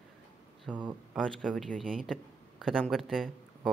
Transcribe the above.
तो आज का वीडियो यहीं तक ख़त्म करते हैं।